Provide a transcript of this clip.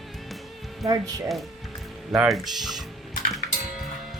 Large L. Large.